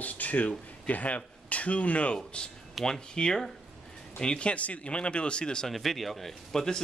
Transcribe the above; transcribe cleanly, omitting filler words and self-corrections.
Two, you have two nodes, one here, and you can't see, you might not be able to see this on the video, but this